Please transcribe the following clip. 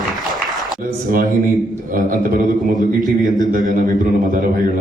ವಾಹಿನಿ ಅಂತ ಬರೋದಕ್ಕೂ ಮೊದಲು ETV ಅಂತಿದ್ದಾಗ ನಾವಿಬ್ರು ನಮ್ಮ ಧಾರಾವಾಹಿಗಳನ್ನ.